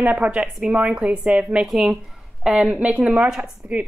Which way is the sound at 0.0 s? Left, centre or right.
Right.